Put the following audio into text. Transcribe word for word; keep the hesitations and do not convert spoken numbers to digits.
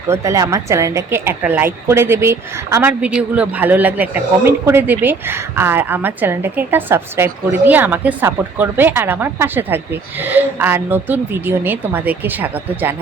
তাহলে আমার চ্যানেলটাকে একটা লাইক করে দেবে, আমার ভিডিওগুলো ভালো লাগলে একটা কমেন্ট করে দেবে, আর আমার চ্যানেলটাকে একটা সাবস্ক্রাইব করে দিয়ে আমাকে সাপোর্ট করবে আর আমার পাশে থাকবে। আর নতুন ভিডিও নিয়ে তোমাদেরকে স্বাগত জানাই।